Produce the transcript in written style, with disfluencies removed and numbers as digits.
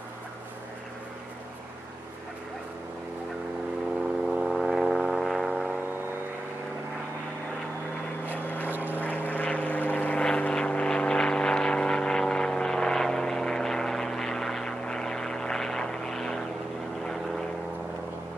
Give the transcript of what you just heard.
(no speech)